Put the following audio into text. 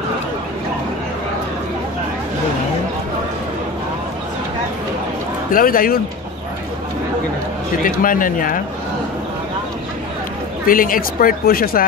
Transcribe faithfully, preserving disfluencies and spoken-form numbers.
Tilawi dayon. Titikman na niya. Feeling expert po siya sa